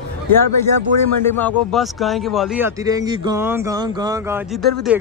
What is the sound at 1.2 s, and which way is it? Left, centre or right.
A man's voice, centre.